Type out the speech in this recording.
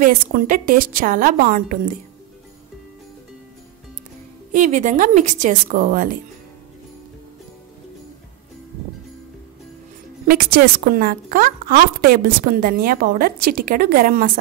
వేసుకుంటే టేస్ట్ చాలా బాగుంటుంది. ఈ విధంగా మిక్స్ చేసుకోవాలి. మిక్స్ చేసుకున్నాక half table spoon ధనియా పౌడర్, చిటికెడు గరం మసాలా.